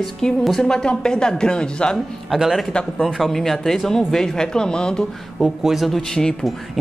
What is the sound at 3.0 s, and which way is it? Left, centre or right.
Speech, centre.